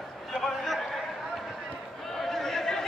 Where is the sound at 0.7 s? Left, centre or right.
Centre.